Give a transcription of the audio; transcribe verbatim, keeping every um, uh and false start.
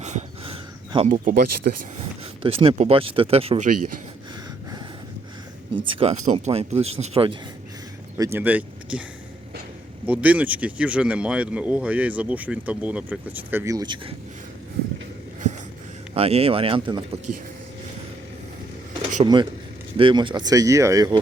Або побачите, тобто не побачите те, що вже є. Мені цікаво в тому плані, подивитися, насправді видні деякі такі будиночки, які вже немає. Думаю, ого, я і забув, що він там був, наприклад, чи така вілочка. А є і варіанти навпаки. Що ми дивимося, а це є, а його.